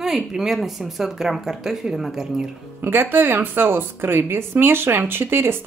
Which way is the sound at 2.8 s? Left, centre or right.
Right.